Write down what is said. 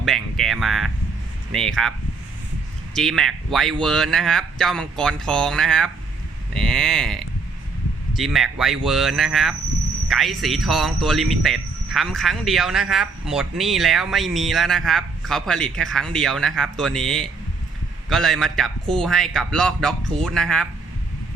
แบ่งแกมา นี่ครับ G-Max Wyvern นะครับ เจ้ามังกรทองนะครับ นี่ G-Max Wyvern นะครับ ไกด์สีทองตัว limited ทำครั้งเดียวนะครับ หมดนี่แล้วไม่มีแล้วนะครับ เขาผลิตแค่ครั้งเดียวนะครับ ตัวนี้ ก็เลยมาจับคู่ให้กับรอก Dogtooth นะครับ